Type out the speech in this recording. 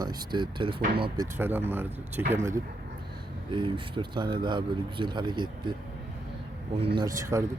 İşte telefon muhabbeti falan vardı. Çekemedim. 3-4 tane daha böyle güzel hareketli oyunlar çıkardık.